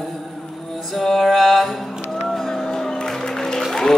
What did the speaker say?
Was alright.